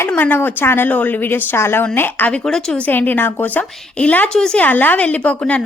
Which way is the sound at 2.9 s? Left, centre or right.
Left.